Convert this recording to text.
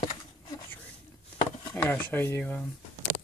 I gotta show you.